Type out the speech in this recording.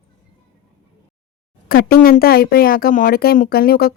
cutting అంతా అయిపోయాక మామిడికాయ ముక్కల్ని ఒక